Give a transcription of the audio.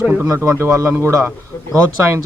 ఉంటున్నటువంటి వాళ్ళను కూడా ప్రోత్సహించ.